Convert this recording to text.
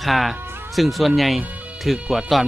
ค่า ซึ่งส่วนใหญ่ถูกกวาดต้อน